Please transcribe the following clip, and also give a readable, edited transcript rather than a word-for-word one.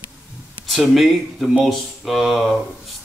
To me, the most